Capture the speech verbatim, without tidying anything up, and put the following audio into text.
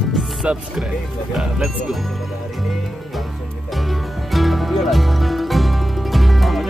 Subscribe. Nah, let's go. Pada hari ini langsung kita.